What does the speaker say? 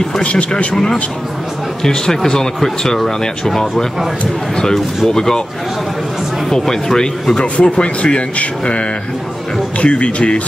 Questions, guys, you want to ask? Can you just take us on a quick tour around the actual hardware? So what we've got, 4.3. We've got 4.3 inch QVGA